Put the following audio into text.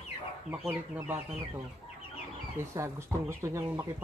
Makulit na bata na to is gustong gusto niyang makipag